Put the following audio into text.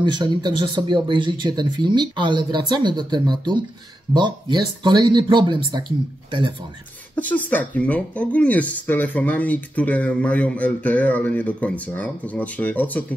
Miszonim, także sobie obejrzyjcie ten filmik, ale wracamy do tematu, bo jest kolejny problem z takim telefonem. Znaczy z takim, no ogólnie z telefonami, które mają LTE, ale nie do końca. To znaczy, o co tu